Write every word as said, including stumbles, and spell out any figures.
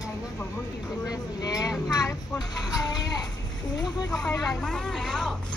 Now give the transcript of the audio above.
เงินของมึงอยู่เสื้อสีแดง พาทุกคน โอ้ถ้วยกาแฟใหญ่มาก